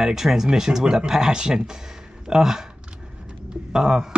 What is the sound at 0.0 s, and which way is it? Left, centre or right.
Speech, centre.